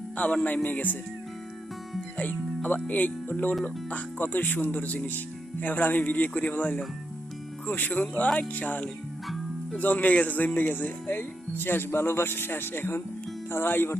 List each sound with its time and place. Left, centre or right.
0.4 s speech: left
2.1 s speech: left